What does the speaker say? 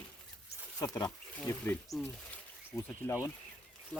17 April. ऊसाची लावण.